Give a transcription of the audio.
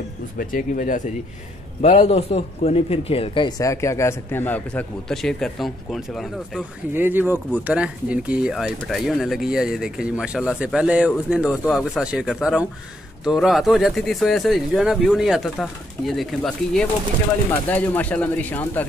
उस बच्चे की वजह से जी। बहरहाल दोस्तों कोई नहीं, फिर खेल का हिस्सा है, क्या कह सकते हैं। मैं आपके साथ कबूतर शेयर करता हूँ कौन से वाला। दोस्तों ये जी वो कबूतर हैं जिनकी आज पिटाई होने लगी है। ये देखें जी माशाल्लाह से। पहले उस दिन दोस्तों आपके साथ शेयर करता रहा हूँ तो रात हो जाती थी, इस वजह से जो है ना व्यू नहीं आता था। ये देखें, बाकी ये वो पीछे वाली मादा है जो माशाल्लाह मेरी शाम तक।